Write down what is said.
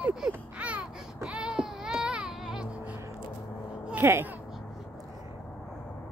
Okay.